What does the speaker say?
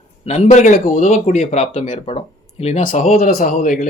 நண்பர்களுக்கு உதவக்கூடிய பிராப்தம் ஏற்படும். இல்லைன்னா சகோதர சகோதரிகளுக்கு.